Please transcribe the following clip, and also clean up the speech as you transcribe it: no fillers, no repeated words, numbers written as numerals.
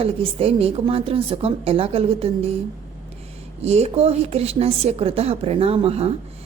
కలిగిస్తే నీకు మాత్రం సుఖం ఎలా కలుగుతుంది? ఏకో హి కృష్ణస్య కృతః ప్రణామః.